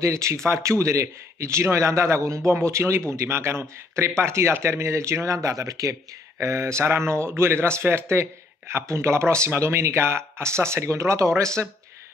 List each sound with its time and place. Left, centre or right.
0.0 s a man's voice: right